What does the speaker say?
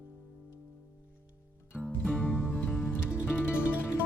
(no speech)